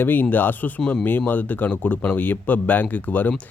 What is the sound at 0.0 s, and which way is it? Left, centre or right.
Speech, left.